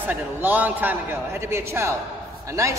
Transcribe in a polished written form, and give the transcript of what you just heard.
I did a long time ago. I had to be a child. A nice